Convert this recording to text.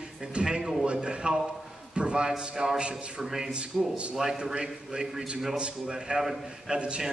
and Tanglewood to help provide scholarships for Maine schools like the Lake Region Middle School that haven't had the chance.